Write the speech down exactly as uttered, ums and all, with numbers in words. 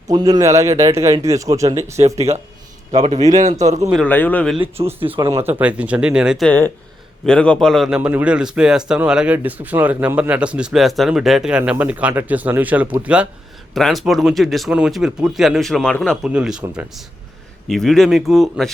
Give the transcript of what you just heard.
పుంజుల్ని అలాగే డైరెక్ట్గా ఇంటికి తెచ్చుకోవచ్చండి సేఫ్టీగా. కాబట్టి వీలైనంత వరకు మీరు లైవ్లో వెళ్ళి చూసి తీసుకోవడానికి మాత్రం ప్రయత్నించండి. నేనైతే వీరగోపాల్ గారి నెంబర్ని వీడియో డిస్ప్లే చేస్తాను, అలాగే డిస్క్రిప్షన్లో వారికి నెంబర్ని అడ్రస్ డిస్ప్లే చేస్తాను. మీరు డైరెక్ట్గా ఆ నెంబర్ని కాంటాక్ట్ చేసిన అన్ని విషయాలు పూర్తిగా ట్రాన్స్పోర్ట్ గురించి, డిస్కౌంట్ గురించి మీరు పూర్తిగా అన్ని విషయాలు మాట్లాడుకుని ఆ పుంజులు తీసుకోండి ఫ్రెండ్స్. ఈ వీడియో మీకు నచ్చి.